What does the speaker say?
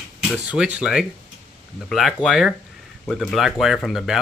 The switch leg, the black wire with the black wire from the